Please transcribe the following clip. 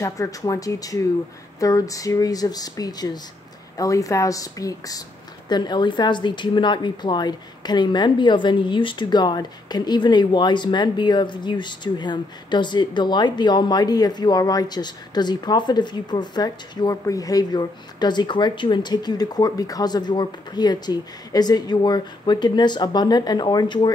Chapter 22, third series of speeches. Eliphaz speaks. Then Eliphaz the Temanite replied, Can a man be of any use to God? Can even a wise man be of use to him? Does it delight the Almighty if you are righteous? Does he profit if you perfect your behavior? Does he correct you and take you to court because of your piety? Is it your wickedness abundant, and aren't your